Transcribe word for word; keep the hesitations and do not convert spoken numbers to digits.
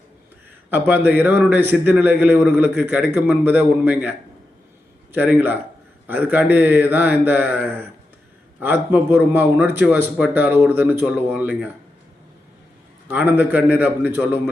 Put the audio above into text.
அப்போ அந்த இறைவனுடைய சித்தி நிலைகள் இவர்களுக்கு கிடைக்கும் என்பதே உண்மைங்க. சரிங்களா? அதுக்காண்டி தான் இந்த ஆத்மபூர்வமாக உணர்ச்சி வசப்பட்டு அழுவுறதுன்னு சொல்லுவோம் இல்லைங்க, ஆனந்த கண்ணீர் அப்படின்னு சொல்லுவோம்.